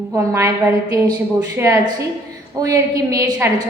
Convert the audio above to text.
মায়ের বাড়িতে এসে বসে আছি। ওই আর কি, মেয়ে 6:30।